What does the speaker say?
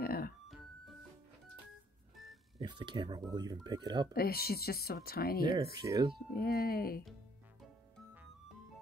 Yeah. If the camera will even pick it up. She's just so tiny. There she is. Yay.